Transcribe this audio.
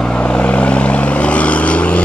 (no speech)